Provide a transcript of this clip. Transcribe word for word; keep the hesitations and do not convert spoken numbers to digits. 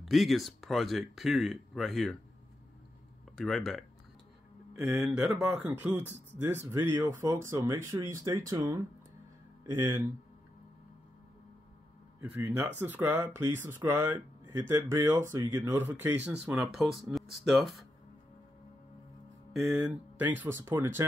Biggest project, period, right here. I'll be right back. And that about concludes this video, folks. So make sure you stay tuned. And if you're not subscribed, please subscribe. Hit that bell so you get notifications when I post new stuff. And thanks for supporting the channel.